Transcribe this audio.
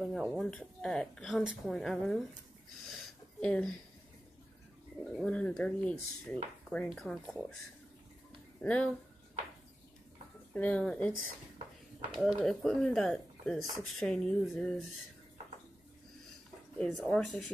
At Hunts Point Avenue and 138th Street, Grand Concourse. Now it's the equipment that the 6 train uses is R60.